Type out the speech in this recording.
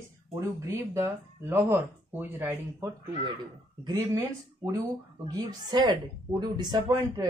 Would you grieve the lover who is riding for to wed you? Grieve means would you give sad, would you disappoint?